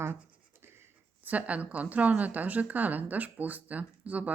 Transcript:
CN kontrolny, także kalendarz pusty. Zobaczcie.